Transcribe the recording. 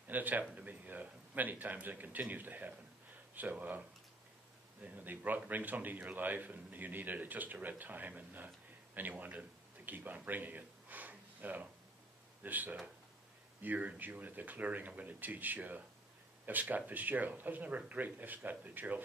And it's happened to me many times and continues to happen. So they bring something to your life, and you need it at just the right time, and you wanted to keep on bringing it. This year in June at the Clearing, I'm going to teach F. Scott Fitzgerald. I was never a great F. Scott Fitzgerald